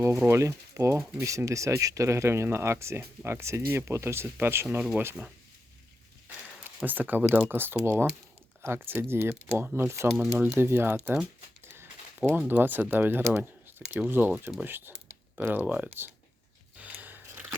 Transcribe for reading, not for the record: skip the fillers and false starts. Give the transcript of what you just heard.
В ролі по 84 гривні на акції. Акція діє по 31.08. Ось така виделка столова. Акція діє по 07.09 по 29 гривень. Ось такі в золоті, бачите, переливаються.